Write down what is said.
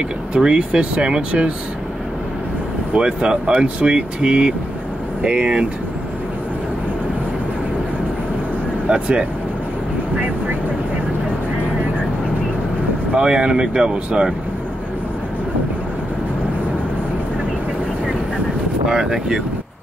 3 fish sandwiches with unsweet tea, and that's it. I have 3 fish sandwiches and an unsweet tea. Oh yeah, and a McDouble, sorry. It's going to be $15.37. All right, thank you.